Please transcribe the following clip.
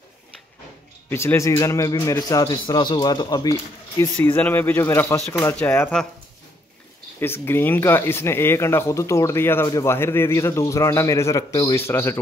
पिछले सीज़न में भी मेरे साथ इस तरह से हुआ, तो अभी इस सीज़न में भी जो मेरा फर्स्ट क्लच आया था इस ग्रीन का, इसने एक अंडा खुद तोड़ दिया था जो बाहर दे दिया था, दूसरा अंडा मेरे से रखते हुए इस तरह से।